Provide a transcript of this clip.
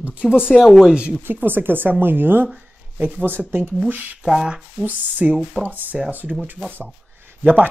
Do que você é hoje, o que você quer ser amanhã, é que você tem que buscar o seu processo de motivação. E a partir